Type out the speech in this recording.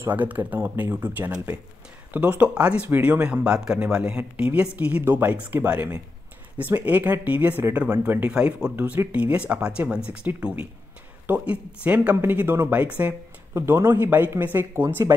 स्वागत करता हूं अपने YouTube channel पे। तो दोस्तों, आज इस वीडियो में हम बात करने वाले हैं TVS की ही दो बाइक्स के बारे में, जिसमें एक है TVS Raider 125 और दूसरी TVS Apache 162V। तो इस सेम कंपनी की दोनों बाइक्स हैं, तो दोनों ही बाइक में से कौन सी बाइक